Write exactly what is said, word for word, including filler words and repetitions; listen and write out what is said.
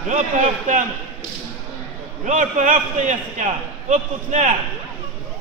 Rör på höften. Rör på höften, Jessica. Upp på knä.